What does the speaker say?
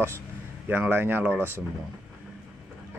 Yang lainnya lolos semua.